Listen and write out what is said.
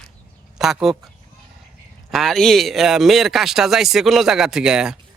থাকুক। আর মেয়ের কাজটা যাইছে কোনো জায়গা থেকে?